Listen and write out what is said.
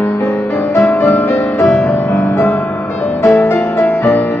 (no speech)